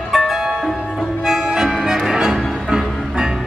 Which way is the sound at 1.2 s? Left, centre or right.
Centre.